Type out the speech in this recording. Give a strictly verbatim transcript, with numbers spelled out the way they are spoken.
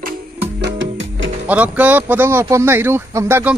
Odokka podong opom na irung amdagom.